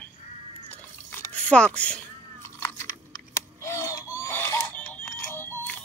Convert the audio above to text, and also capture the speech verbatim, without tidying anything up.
Fox.